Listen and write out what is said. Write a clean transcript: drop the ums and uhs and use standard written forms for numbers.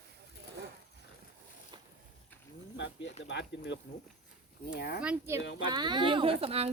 มาเปียจะบาดจะเนือบหนู เนี่ย มันเจ็บเท้า ยืมเครื่องสำอาง